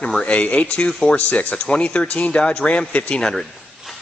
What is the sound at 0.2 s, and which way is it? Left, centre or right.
Speech, left.